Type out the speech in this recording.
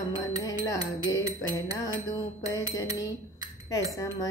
मन लागे पहना दूं पैजनी, ऐसा मन।